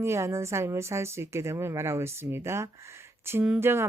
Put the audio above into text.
승리하는 삶을 살 수 있게 됨을 말하고 있습니다. 진정한